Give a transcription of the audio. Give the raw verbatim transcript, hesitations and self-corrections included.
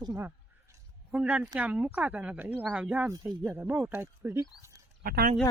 ટૂંકમાં કુંડાને આમ મુકાતા નતા, એવા હાવ જામ થઈ ગયા હતા, બહુ ટાઈટ પડી. અટાણે.